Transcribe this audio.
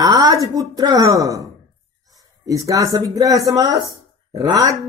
राजपुत्र, इसका सविग्रह समास। राज्ञ।